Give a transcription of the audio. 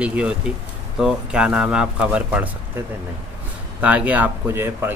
लिखी होती तो क्या नाम है आप खबर पढ़ सकते थे? नहीं, ताकि आपको जो है पढ़।